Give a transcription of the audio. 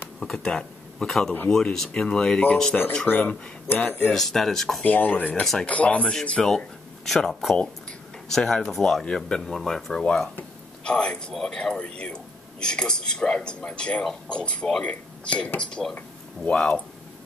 Look at that. Look how the wood is inlaid against that trim. That is quality. That's like Amish built. Shut up, Colt. Say hi to the vlog. You haven't been in one of mine for a while. Hi, vlog. How are you? You should go subscribe to my channel, Colt's Vlogging. Shameless plug. Wow.